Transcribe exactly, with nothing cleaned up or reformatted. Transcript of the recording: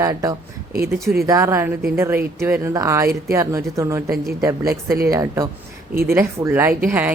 കേട്ടോ. ഇത് ചുരിദാറാണ്. ഇതിന്റെ റേറ്റ് വരുന്നത് ആയിരത്തി അറുന്നൂറ്റി തൊണ്ണൂറ്റഞ്ച്, ഡബിൾ എക്സലിലാട്ടോ. ഇതിലെ ഫുള്ളായിട്ട് ഹാങ്.